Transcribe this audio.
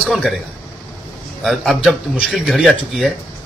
कौन करेगा? अब जब मुश्किल की घड़ी आ चुकी है।